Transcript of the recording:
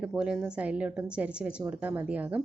ഇതുപോലെ ഒന്ന് സൈഡിലോട്ടൊന്ന് ചരിച്ച് വെച്ച് കൊടുത്താൽ മതിയാകും.